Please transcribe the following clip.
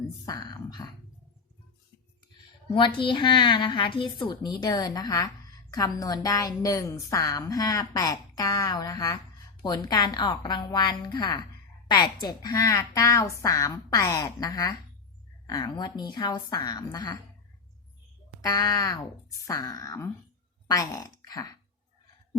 3ค่ะ งวดที่ 5 นะคะ ที่สูตรนี้เดินนะคะคำนวณได้ 1 3 5 8 9 นะคะ ผลการออกรางวัลค่ะ 8 7 5 9 3 8 นะคะ งวดนี้เข้า 3 นะคะ 9 3 8 ค่ะ